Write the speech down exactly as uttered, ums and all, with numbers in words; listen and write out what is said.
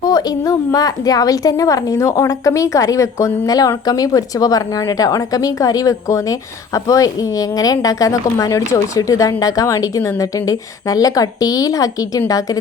അപ്പോൾ ഇന്ന് ഉമ്മ രാവിലെ തന്നെ പറഞ്ഞിരുന്നു ഉണക്കമീൻ കറി വെക്കുമെന്ന്. ഇന്നലെ ഉണക്കമീൻ പൊരിച്ചപ്പോൾ പറഞ്ഞാണ് കേട്ടോ ഉണക്കമീൻ കറി വെക്കുമെന്ന്. അപ്പോൾ എങ്ങനെ ഉണ്ടാക്കാന്നൊക്കെ ഉമ്മാനോട് ചോദിച്ചിട്ട് ഇതാ ഉണ്ടാക്കാൻ വേണ്ടിയിട്ട് നിന്നിട്ടുണ്ട്. നല്ല കട്ടിയിലാക്കിയിട്ട് ഉണ്ടാക്കരുത്.